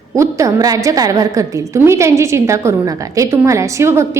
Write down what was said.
उत्तम राज्यकारभार करतील. तुम्ही त्यांची चिंता करू नका. ते तुम्हाला शिवभक्ती.